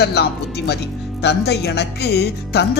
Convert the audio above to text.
புத்திமதி. தந்தை எனக்கு தந்த.